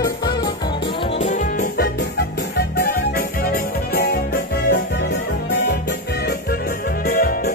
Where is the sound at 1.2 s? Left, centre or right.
Left.